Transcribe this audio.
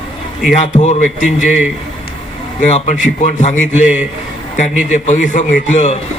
या थोर व्यक्तींचे जर आपण शिकवण सांगितले, त्यांनी ते परिश्रम घेतलं.